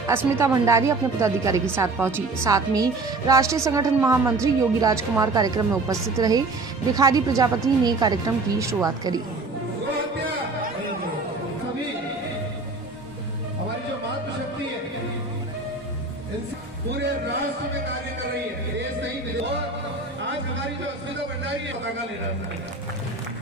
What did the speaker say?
अस्मिता भंडारी अपने पदाधिकारी के साथ पहुंची। साथ में राष्ट्रीय संगठन महामंत्री योगी राजकुमार कार्यक्रम में उपस्थित रहे। भिखारी प्रजापति ने कार्यक्रम की शुरुआत करी। सभी हमारी जो मातृशक्ति है पूरे राष्ट्र में कार्य कर रही है, देश नहीं। और आज हमारी जो अस्मिता भंडारी है पताका लेना।